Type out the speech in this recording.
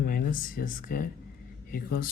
Minus c square equals.